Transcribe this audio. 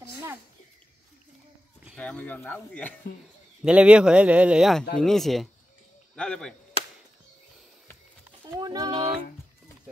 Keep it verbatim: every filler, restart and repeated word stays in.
Ya me dio náusea. Dele, viejo, dele, dele, ya, dale. Inicie. Dale, pues. Uno.